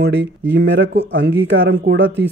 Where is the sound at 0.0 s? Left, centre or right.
Right.